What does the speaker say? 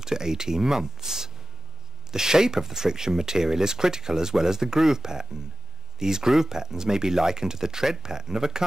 To 18 months. The shape of the friction material is critical as well as the groove pattern. These groove patterns may be likened to the tread pattern of a car.